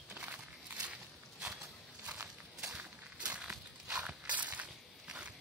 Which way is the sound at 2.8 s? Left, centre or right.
Centre.